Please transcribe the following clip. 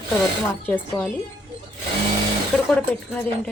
ఇక్కడ వరకు మార్క్ చేసుకోవాలి. ఇక్కడ కూడా పెట్టుకున్నది ఏంటంటే.